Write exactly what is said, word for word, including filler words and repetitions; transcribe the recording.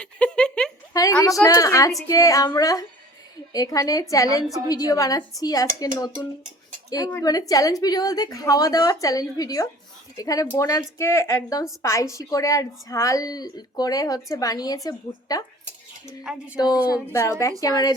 হরে কৃষ্ণা। আজকে আমরা এখানে চ্যালেঞ্জ ভিডিও বানাচ্ছি। আজকে নতুন মানে চ্যালেঞ্জ ভিডিও বলতে খাওয়া দাওয়ার চ্যালেঞ্জ ভিডিও। এখানে বোন আজকে একদম স্পাইসি করে আর ঝাল করে হচ্ছে বানিয়েছে ভুট্টা। তো ব্যাক ক্যামেরায়।